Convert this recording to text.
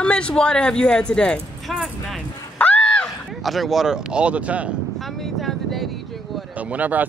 How much water have you had today? None. I drink water all the time. How many times a day do you drink water? Whenever I